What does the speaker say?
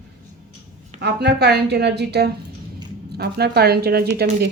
আপনার কারেন্ট এনার্জিটা আমি।